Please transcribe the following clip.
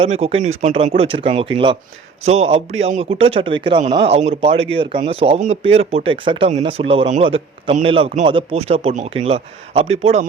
எல்லாருமே cocaine use பண்ணுறாங்க கூட வச்சிருக்காங்க, ஓகேங்களா? ஸோ அப்படி அவங்க குற்றச்சாட்டு வைக்கிறாங்கன்னா அவங்க ஒரு பாடகியாக இருக்காங்க. ஸோ அவங்க பேரை போட்டு எக்ஸாக்டாக அவங்க என்ன சொல்ல வராங்களோ அதை தம்ப்நெயிலாக வைக்கணும், அதை போஸ்ட்டாக போடணும், ஓகேங்களா? அப்படி போடாமல்.